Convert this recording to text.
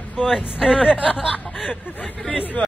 Boys. Chris.